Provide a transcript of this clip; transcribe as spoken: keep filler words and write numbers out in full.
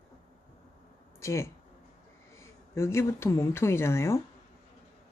이제 여기부터 몸통이잖아요.